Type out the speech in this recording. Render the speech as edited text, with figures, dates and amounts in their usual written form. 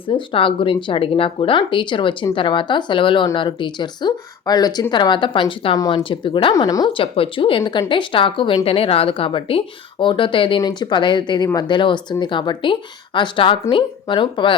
Stock గురించి అడిగినా కూడా టీచర్ వచ్చిన తర్వాత, సెలవులో ఉన్నారు టీచర్స్, వాళ్ళు వచ్చిన తర్వాత పంచుతాము అని చెప్పి కూడా మనము చెప్పొచ్చు. ఎందుకంటే స్టాకు వెంటనే రాదు కాబట్టి, 1వ తేదీ నుంచి 15వ తేదీ మధ్యలో వస్తుంది కాబట్టి ఆ స్టాక్ని మనం